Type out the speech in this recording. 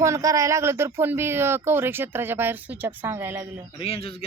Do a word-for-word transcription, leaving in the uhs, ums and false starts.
Phone करायला लागलं तर फोन बी अं, कवरे क्षेत्राच्या बाहेर स्विच ऑफ सांगायला लागलं. रेंजच.